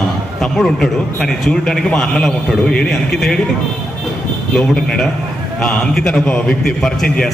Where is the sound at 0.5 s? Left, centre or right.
Centre.